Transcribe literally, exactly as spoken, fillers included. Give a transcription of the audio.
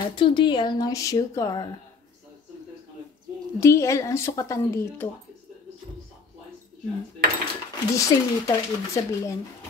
two D L ng sugar. D L ang sukatan dito. Hmm. Deciliter, ibig sabihin.